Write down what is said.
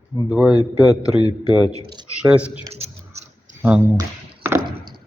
2,5, 3,5, 6. А ну.